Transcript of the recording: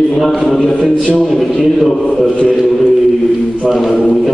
Un attimo di attenzione vi chiedo, perché vorrei fare una comunicazione.